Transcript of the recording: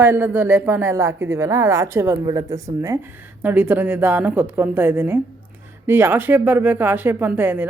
ಎಲ್ಲದು ಲೇಪನ ಎಲ್ಲ ಹಾಕಿದ್ದೀವಲ್ಲ, ಅದು ಆಚೆ ಬಂದುಬಿಡುತ್ತೆ ಸುಮ್ಮನೆ. ನೋಡಿ, ಈ ಥರ ನಿಧಾನಕ್ಕೆ ಹೊತ್ಕೊತಾ ಇದ್ದೀನಿ. ನೀವು ಯಾವ ಶೇಪ್ ಬರಬೇಕು ಆ ಶೇಪ್ ಅಂತ ಏನಿಲ್ಲ.